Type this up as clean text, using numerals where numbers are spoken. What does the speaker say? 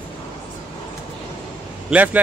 Left.